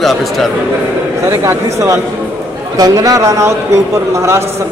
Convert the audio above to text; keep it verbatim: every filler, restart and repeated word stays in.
आप star. Sir एक आखिरी सवाल, कंगना रनौत के ऊपर महाराष्ट्र।